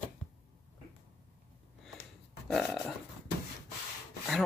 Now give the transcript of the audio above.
I don't